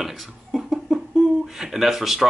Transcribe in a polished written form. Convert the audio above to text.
And that's for straw.